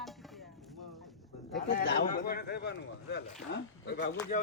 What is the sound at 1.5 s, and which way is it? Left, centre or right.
A man's voice, left.